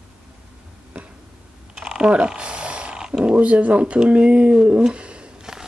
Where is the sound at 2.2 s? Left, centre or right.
Right.